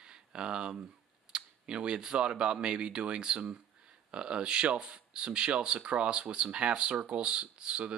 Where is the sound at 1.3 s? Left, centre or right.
Right.